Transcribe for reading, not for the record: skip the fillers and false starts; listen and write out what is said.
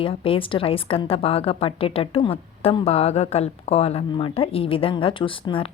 ఆ పేస్ట్ రైస్కి అంతా బాగా పట్టేటట్టు మొత్తం బాగా కలుపుకోవాలన్నమాట. ఈ విధంగా చూస్తున్నారు.